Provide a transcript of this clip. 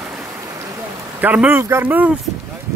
Gotta move, gotta move.